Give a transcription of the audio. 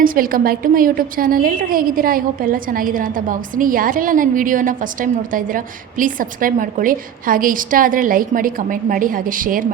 Friends, welcome back to my YouTube channel. ಎಲ್ಲರೂ ಹೇಗಿದ್ದೀರಾ? I hope ಎಲ್ಲ ಚೆನ್ನಾಗಿದ್ದೀರಾ ಅಂತ ಭಾವಿಸ್ತೀನಿ. ಯಾರೆಲ್ಲ ನನ್ನ ವೀಡಿಯೋನ ಫಸ್ಟ್ ಟೈಮ್ ನೋಡ್ತಾ ಇದ್ದೀರಾ, ಪ್ಲೀಸ್ ಸಬ್ಸ್ಕ್ರೈಬ್ ಮಾಡ್ಕೊಳ್ಳಿ. ಹಾಗೆ ಇಷ್ಟ ಆದರೆ ಲೈಕ್ ಮಾಡಿ, ಕಮೆಂಟ್ ಮಾಡಿ, ಹಾಗೆ ಶೇರ್.